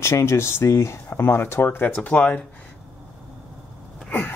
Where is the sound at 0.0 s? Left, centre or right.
Left.